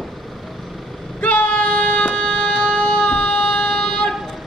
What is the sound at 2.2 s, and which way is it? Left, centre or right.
Siren, left.